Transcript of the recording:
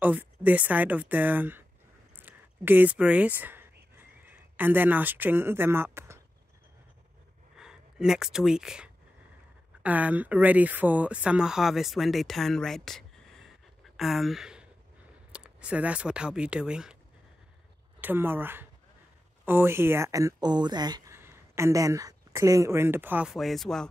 of this side of the gooseberries, and then I'll string them up next week, ready for summer harvest when they turn red. So that's what I'll be doing tomorrow. All here and all there, and then clearing the pathway as well.